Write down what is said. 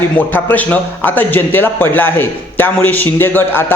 मोठा प्रश्न आता जनतेला पडला आहे. त्यामुळे शिंदे गट आता.